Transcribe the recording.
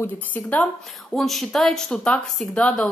Всегда. Он считает, что так всегда должно.